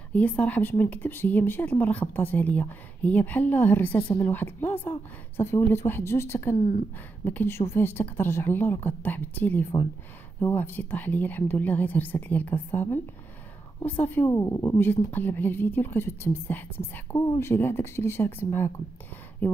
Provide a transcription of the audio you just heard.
هي الصراحة باش ما نكذبش، هي ماشي هاد المرة خبطاتها ليا، هي بحال هرساتها من واحد البلاصة صافي، ولات واحد جوج حتى ما كنشوفهاش حتى كترجع للور وكطيح بالتليفون. هو عرفتي طاح ليا الحمد لله، غير تهرست ليا ال cassable وصافي. ومجيت نقلب على الفيديو لقيتو تمسح كلشي كاع داكشي اللي شاركت معاكم. ايوا.